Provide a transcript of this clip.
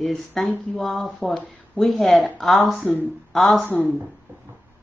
Is thank you all for, we had awesome, awesome.